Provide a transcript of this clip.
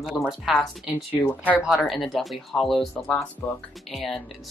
Voldemort's past into Harry Potter and the Deathly Hallows, the last book, and